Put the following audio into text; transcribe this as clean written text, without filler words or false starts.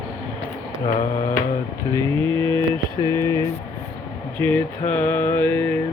রাত্রি এসে যেথায়।